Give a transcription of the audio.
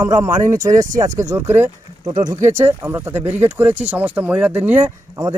আমরা মানিনি চলে এসেছি, আজকে জোর করে টোটো ঢুকিয়েছে, আমরা তাতে ব্যারিকেড করেছি সমস্ত মহিলাদের নিয়ে আমাদের।